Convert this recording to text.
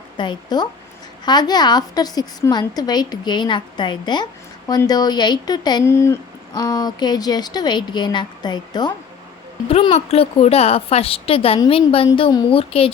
ಆಗ್ತಾಯಿತ್ತು. ಹಾಗೆ after 6 month weight gain ಆಗ್ತಾಯಿದ್ದೆ. ಒಂದು 8 ಟು 10 ಕೆಜಿಯಷ್ಟು ವೆಯ್ಟ್ ಗೇಯ್ನ್ ಆಗ್ತಾಯಿತ್ತು. ಇಬ್ಬರು ಮಕ್ಕಳು ಕೂಡ ಫಸ್ಟ್ ಧನ್ವಿನ್ ಬಂದು 3 ಕೆಜಿ.